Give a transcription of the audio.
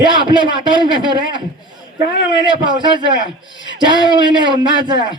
हे आपलं वातावरण कसं रे, 4 महिने पावसाचं, 4 महिने उन्हाचं.